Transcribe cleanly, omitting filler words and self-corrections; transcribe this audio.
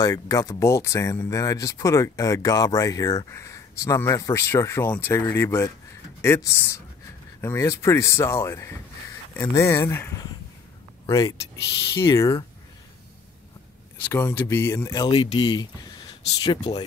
I got the bolts in, and then I just put a gob right here. It's not meant for structural integrity, but it's, I mean, it's pretty solid. And then right here is going to be an LED strip light.